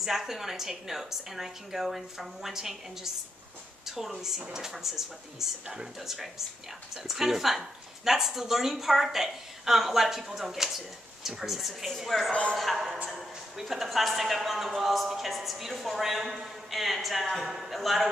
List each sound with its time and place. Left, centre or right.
0.0 s a man's voice: centre
12.3 s speech: left
12.7 s a man's voice: centre